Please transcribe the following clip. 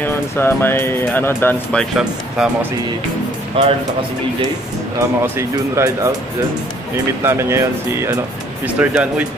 Ngayon sa may Dance Bike Shop. Kasama ko si Carl, saka si EJ. Kasama ko si June Ride Out. Yan. Mi-meet namin ngayon si Mr. John Uy.